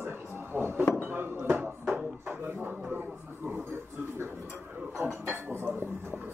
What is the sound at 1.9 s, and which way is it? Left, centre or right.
Drawer open or close, right.